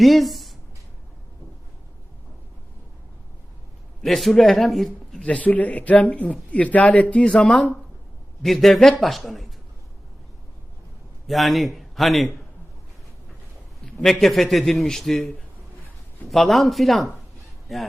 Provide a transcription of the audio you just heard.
Biz Resul-i Ekrem irtihal ettiği zaman bir devlet başkanıydı. Yani hani Mekke fethedilmişti falan filan. Yani.